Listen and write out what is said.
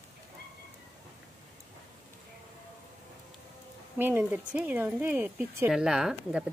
மீன் வந்துருச்சு. இதை வந்து பிச்சு நல்லா இந்த.